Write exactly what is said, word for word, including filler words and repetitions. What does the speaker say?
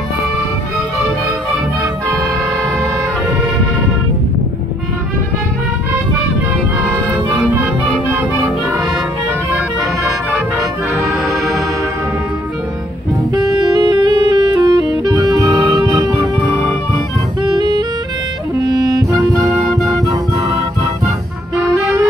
(no speech)